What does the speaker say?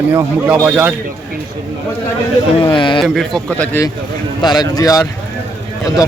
মোগলাবাজার এমপির পক্ষ থেকে তারেক জিয়ার।